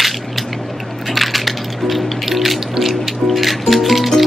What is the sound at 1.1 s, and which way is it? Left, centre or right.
Music, centre.